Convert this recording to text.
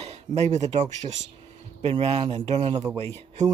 Maybe the dog's just been round and done another wee. Who